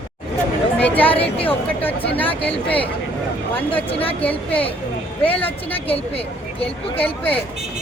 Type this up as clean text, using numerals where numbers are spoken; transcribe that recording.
Majority ఒక్కటి వచ్చినా గెలిపే, 100 వచ్చినా గెలిపే, 1000 వచ్చినా గెలిపే, గెలుపు గెలిపే.